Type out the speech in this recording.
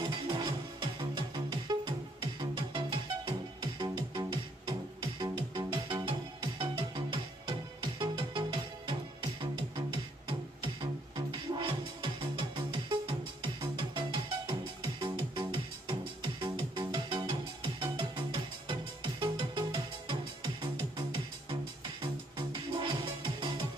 (no speech)